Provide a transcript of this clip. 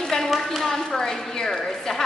We've been working on for a year is to have.